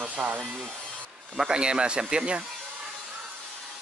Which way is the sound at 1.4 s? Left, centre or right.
Centre.